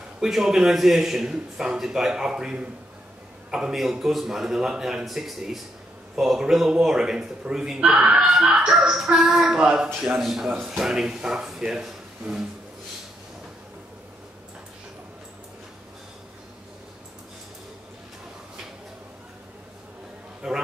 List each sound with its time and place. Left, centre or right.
0.2 s a man's voice: centre
8.3 s a man's voice: centre
20.4 s a sound: centre